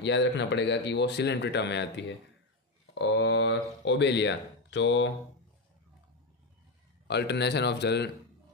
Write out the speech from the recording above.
याद रखना पड़ेगा कि वो सिलेंट्रेटा में आती है। और ओबेलिया जो अल्टरनेशन ऑफ जल।